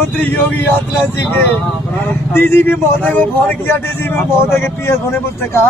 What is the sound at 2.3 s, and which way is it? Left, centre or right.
A man's voice, left.